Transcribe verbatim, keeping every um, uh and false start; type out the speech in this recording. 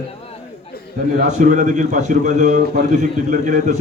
त्यांनी राज सुर्वेला देखील पाचशे रुपयाचं पारितोषिक डिक्लेअर केले. तसेच.